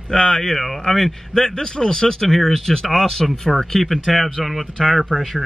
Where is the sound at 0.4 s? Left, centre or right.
Centre.